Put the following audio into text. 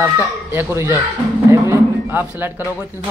आपका एको रिजर्व आप सेलेक्ट करोगे 300।